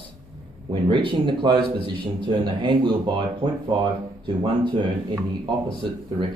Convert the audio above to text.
When reaching the closed position, turn the handwheel by 0.5 to 1 turn in the opposite direction.